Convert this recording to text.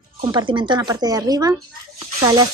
Compartimento en la parte de arriba. Sale